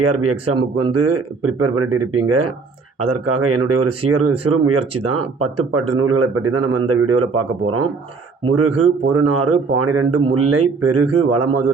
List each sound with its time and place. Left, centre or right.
0.0 s speech: right